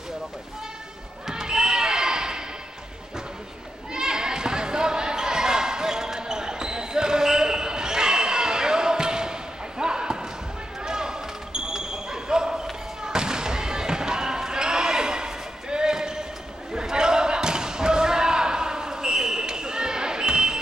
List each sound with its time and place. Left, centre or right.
1.2 s basketball bounce: centre
3.9 s basketball bounce: centre